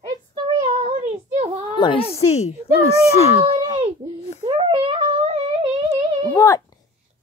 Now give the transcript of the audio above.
It's the reality, Stu Let me see. Let me see. The reality! What?